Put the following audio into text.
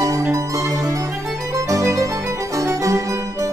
(no speech)